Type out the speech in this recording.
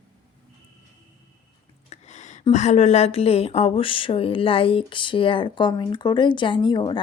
ভালো লাগলে অবশ্যই like, share, comment করে জানিও।